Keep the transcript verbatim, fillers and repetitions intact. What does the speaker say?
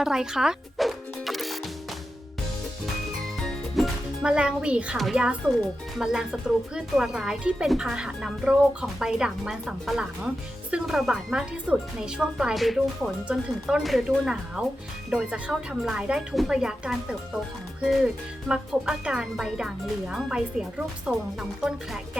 อะไรคะ แมลงหวี่ขาวยาสูบ แมลงศัตรูพืชตัวร้ายที่เป็นพาหะนำโรคของใบด่างมันสำปะหลัง ซึ่งระบาดมากที่สุดในช่วงปลายฤดูฝนจนถึงต้นฤดูหนาว โดยจะเข้าทำลายได้ทุกระยะการเติบโตของพืช มักพบอาการใบด่างเหลือง ใบเสียรูปทรง ลำต้นแคระแก